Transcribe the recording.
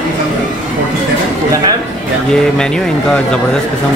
ये मेन्यू इनका ज़बरदस्त किस्म।